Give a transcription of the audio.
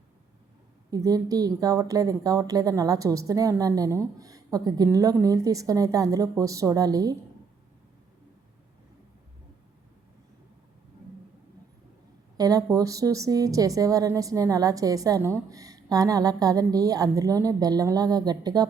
ఇదేంటి ఇంకా అవ్వట్లేదు ఇంకా అవ్వట్లేదు అని అలా చూస్తూనే ఉన్నాను నేను. ఒక గిన్నెలోకి నీళ్ళు తీసుకొని అయితే అందులో పోసి చూడాలి. ఇలా పోసి చూసి చేసేవారనేసి నేను అలా చేశాను. కానీ అలా కాదండి, అందులోనే బెల్లంలాగా గట్టిగా.